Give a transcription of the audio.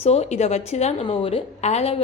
So இதை வச்சு தான் நம்ம ஒரு ஆலோவேரா.